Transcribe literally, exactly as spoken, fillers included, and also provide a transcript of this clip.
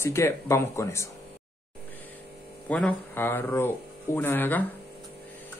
Así que vamos con eso. Bueno, agarro una de acá.